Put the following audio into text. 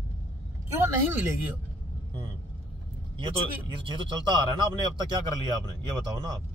क्यों नहीं मिलेगी? ये तो चलता आ रहा है ना। आपने अब तक क्या कर लिया आपने, ये बताओ ना आप।